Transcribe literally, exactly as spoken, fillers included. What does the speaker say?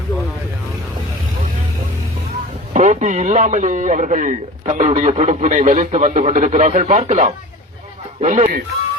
போட்டி இல்லாமலே அவர்கள் தங்களுடைய துடுப்பினை வலித்து வந்து கொண்டிருக்கிறார்கள். பார்க்கலாம். எல்லோரும்.